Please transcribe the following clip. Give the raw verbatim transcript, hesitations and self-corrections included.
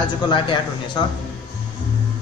आजको latte art हुनेछ।